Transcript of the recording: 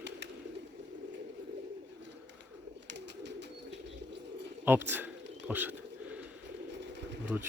Obcy poszedł. Wrócił.